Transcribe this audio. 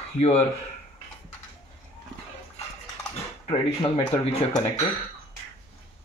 Your traditional method which you have connected.